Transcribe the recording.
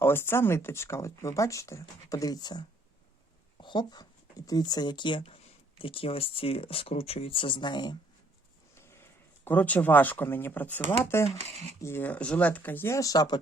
А ось ця ниточка, от ви бачите, подивіться, хоп, і дивіться, які ось ці скручуються з неї. Коротше, важко мені працювати. І жилетка є, шапочка.